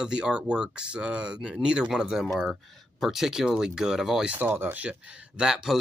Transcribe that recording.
Of the artworks, neither one of them are particularly good. I've always thought, oh shit, that